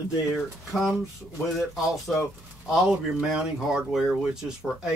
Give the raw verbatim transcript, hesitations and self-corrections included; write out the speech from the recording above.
There comes with it also all of your mounting hardware, which is for